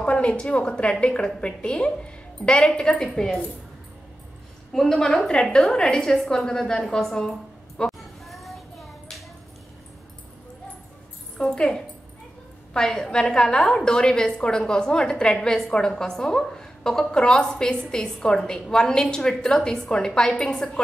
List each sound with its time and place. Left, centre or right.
0.0 s a woman's voice: centre
4.7 s a woman's voice: centre
8.0 s a sound: centre
11.3 s a woman's voice: centre